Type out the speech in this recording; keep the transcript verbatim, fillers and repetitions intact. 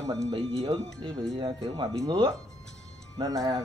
Mình bị dị ứng với bị kiểu mà bị ngứa, nên là.